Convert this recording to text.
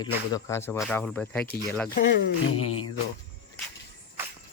એટલો બધો ખાસ અમારા રાહુલભાઈ થાકી ગયા લાગે. જો.